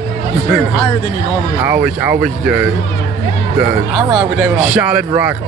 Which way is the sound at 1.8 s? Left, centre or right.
Centre.